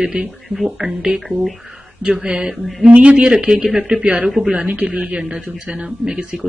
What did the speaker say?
दे दें। वो अंडे को जो है नीयत ये रखें कि मैं अपने प्यारों को बुलाने के लिए ये अंडा जो है ना मैं किसी को।